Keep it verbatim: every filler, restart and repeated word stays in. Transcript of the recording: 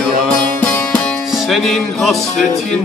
Senin hasretin.